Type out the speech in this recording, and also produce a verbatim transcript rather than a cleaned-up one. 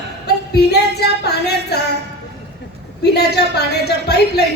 पण पिण्याच्या पाण्याचा पिण्याच्या पाण्याच्या पाईपलाईन.